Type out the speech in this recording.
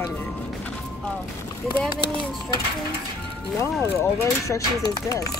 On it. Oh. Do they have any instructions? No, all the instructions is this.